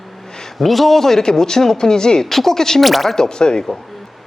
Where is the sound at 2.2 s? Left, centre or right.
Centre.